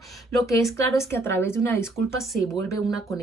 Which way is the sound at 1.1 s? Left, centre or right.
Centre.